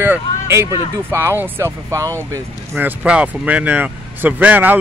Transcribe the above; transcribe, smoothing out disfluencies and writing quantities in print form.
We're able to do for our own self and for our own business. Man, it's powerful, man. Now, Savannah, I